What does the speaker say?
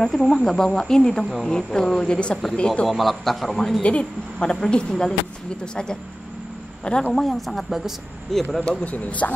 Berarti rumah nggak bawa ini dong, gitu. Jadi seperti itu. Bawa malapetaka rumah ini. Jadi pada pergi tinggalin begitu saja. Padahal rumah yang sangat bagus. Iya, padahal bagus ini. Sangat.